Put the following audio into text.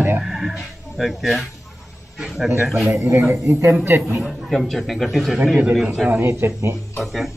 Okay okay. ಪಲ್ಯ, ಇದು ಕೆಂಪು ಚಟ್ನಿ. ಕೆಂಪು ಚಟ್ನಿ, ಗಟ್ಟಿ ಚಟ್ನಿ, ಇದು ನೀರು ಚಟ್ನಿ. ನೀರು ಚಟ್ನಿ. ಓಕೆ.